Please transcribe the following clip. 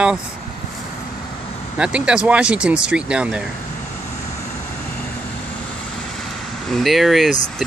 And I think that's Washington Street down there. And there is the